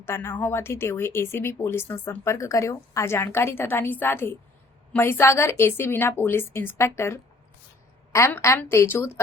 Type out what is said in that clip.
ન હોવાથી તેઓએ એસીબી પોલીસનો સંપર્ક કર્યો. આ જાણકારી થતાની સાથે મહીસાગર એસીબીના પોલીસ ઇન્સ્પેક્ટર એમ. એમ. તેજોત.